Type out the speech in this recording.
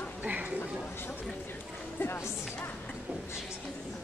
Yes.